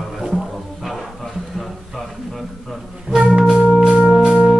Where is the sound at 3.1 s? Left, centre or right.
Centre.